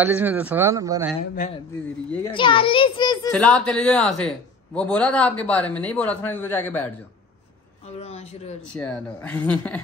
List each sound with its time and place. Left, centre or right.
0.0 s speech: centre
2.2 s a child's voice: centre
3.3 s a man's voice: centre
8.0 s a sound: left
8.7 s a man's voice: centre